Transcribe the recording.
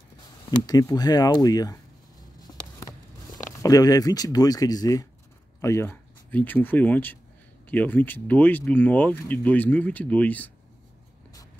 Em tempo real aí, ó. Olha, já é 22, quer dizer. Aí, ó. 21 foi ontem. Aqui, ó, 22/9/2022.